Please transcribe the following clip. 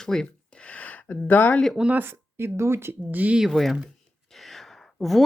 Далі у нас ідуть діви.